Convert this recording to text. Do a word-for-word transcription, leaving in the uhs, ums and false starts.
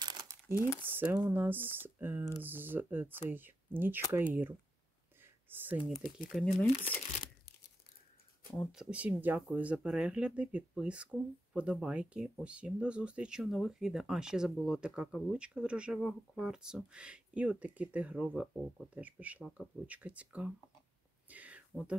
І це у нас з цей ніч Каїру. Синій такий камінець. От, усім дякую за перегляди, підписку, вподобайки. Усім до зустрічі в нових відео. А, ще забула така каблучка з рожевого кварцу. І от таке тигрове око. Теж прийшла каблучка цікава. От.